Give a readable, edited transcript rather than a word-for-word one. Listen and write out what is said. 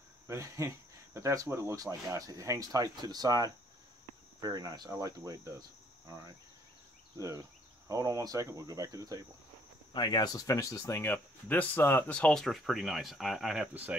But that's what it looks like, guys. It hangs tight to the side. Very nice. I like the way it does. All right. So hold on one second. We'll go back to the table. All right, guys, let's finish this thing up. This holster is pretty nice, I have to say.